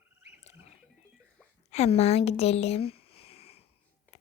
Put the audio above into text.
Hemen gidelim.